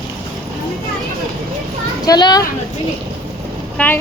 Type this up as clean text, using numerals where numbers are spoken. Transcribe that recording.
चलो. काय?